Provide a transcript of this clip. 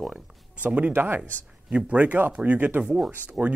Somebody dies, you break up, or you get divorced, or you